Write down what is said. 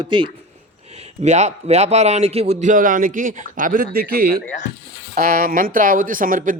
వ్యాపారానికి, ఉద్యోగానికి, అభివృద్ధికి మంత్రాహుతి సమర్పిద్దాం.